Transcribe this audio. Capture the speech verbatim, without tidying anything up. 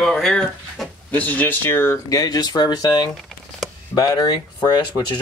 Over here, this is just your gauges for everything. Battery, fresh, which is